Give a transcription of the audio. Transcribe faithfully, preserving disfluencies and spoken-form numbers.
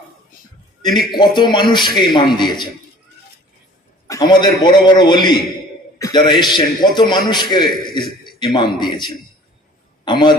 তিনি কত মানুষকে ইমান দিয়েছেন। আমাদের বড় বড় ওলি যারা এসছেন, কত মানুষকে ইমান দিয়েছেন। আমাদের।